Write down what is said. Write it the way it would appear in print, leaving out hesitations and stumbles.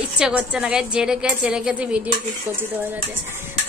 ইচ্ছে করছে না গাইস, ঝেড়ে খেতে ভিডিও শুট করছি তোমার কাছে।